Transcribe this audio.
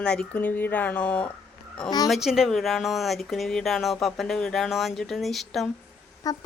നരിക്കുനി വീടാണോ, ഉമ്മച്ചിന്റെ വീടാണോ, നരിക്കുനി വീടാണോ, പപ്പന്റെ വീടാണോ അഞ്ചുട്ടന് ഇഷ്ടം?